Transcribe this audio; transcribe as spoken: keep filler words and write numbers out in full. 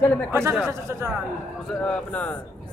अच्छा अच्छा अच्छा अच्छा, अपना।